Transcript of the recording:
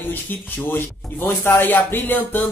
Eliud Kipchoge e vão estar aí abrilhantando.